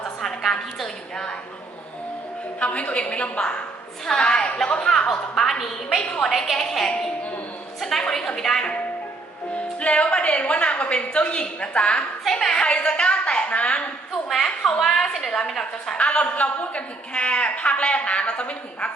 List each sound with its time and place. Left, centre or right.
0.2 s a sound: centre
2.6 s a woman's voice: left; by 6.0 s centre
6.0 s a woman's voice: left
6.2 s a woman's voice: centre
7.8 s music: centre
8.0 s a woman's voice: centre
9.8 s a woman's voice: left
12.2 s a woman's voice: centre; by 13.8 s left
14.1 s a woman's voice: centre
16.0 s a woman's voice: left